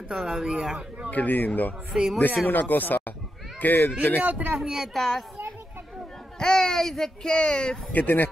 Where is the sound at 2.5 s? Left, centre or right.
Left.